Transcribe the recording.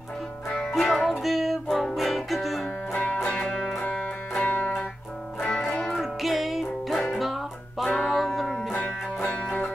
We all did what we could do. Watergate does not bother me.